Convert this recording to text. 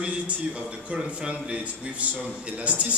Solidity of the current fan blades with some elasticity.